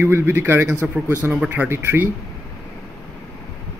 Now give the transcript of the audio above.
Will be the correct answer for question number 33.